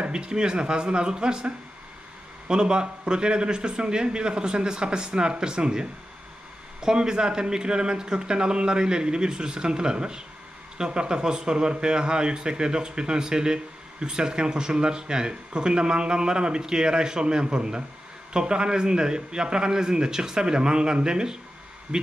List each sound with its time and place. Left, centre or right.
0.0 s speech: right